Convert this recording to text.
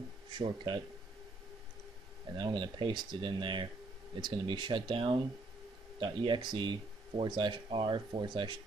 shortcut, and I'm going to paste it in there. It's going to be shutdown.exe /r/